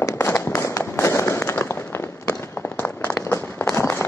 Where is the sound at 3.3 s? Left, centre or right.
Left.